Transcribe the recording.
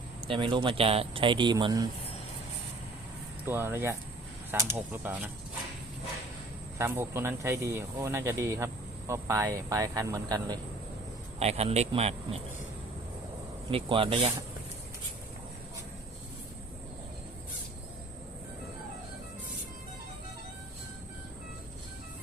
แต่ไม่รู้มันจะใช้ดีเหมือน ตัวระยะ36หรือเปล่านะ36ตัวนั้นใช้ดี โอ้ น่าจะดีครับ เพราะปลายคันเหมือนกันเลย ปลายคันเล็กมากเนี่ย เล็กกว่าระยะ